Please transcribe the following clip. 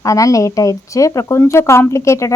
அதனால் லேட் ஆயிடுச்சு. அப்புறம் கொஞ்சம் காம்ப்ளிகேட்டடாக.